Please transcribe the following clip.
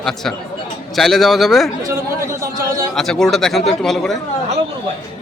আচ্ছা, চাইলে যাওয়া যাবে। দাম চাওয়া যায়। আচ্ছা, গরুটা দেখান তো একটু ভালো করে। ভালো গরু ভাই।